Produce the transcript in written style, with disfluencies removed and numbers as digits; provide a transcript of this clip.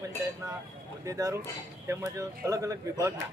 પંચાયતના હોદ્દેદારો તેમજ અલગ અલગ વિભાગના.